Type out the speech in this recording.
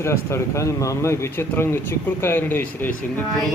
విసిరేస్తాడు కానీ మా అమ్మాయి విచిత్రంగా చిక్కుడుకాయలు విసిరేసింది.